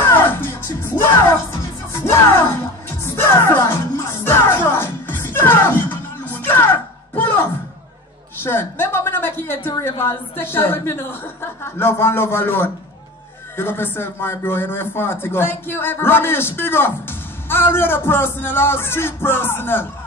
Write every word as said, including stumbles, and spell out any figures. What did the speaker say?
One, one, stir fry, stir fry, stir, stir, pull up. Shen. Remember, me not make it to ravers. Take that with me now. Love and love alone. Big up yourself, my bro. You know you're forty go. Thank you, everybody. Ramesh, big up. All radio personnel, all street personnel.